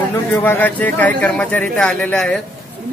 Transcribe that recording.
निवडणूक विभागाचे काही कर्मचारी इथे आलेले आहेत.